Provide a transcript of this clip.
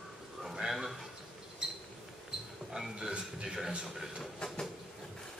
From n and difference operator.